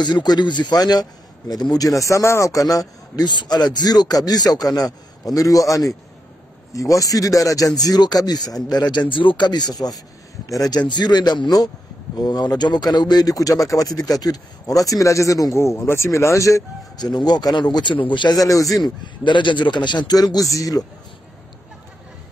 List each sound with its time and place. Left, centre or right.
0.0 s a man's voice: left
8.6 s a man's voice: left
16.9 s speech: left
18.2 s a man's voice: left
19.5 s speech: left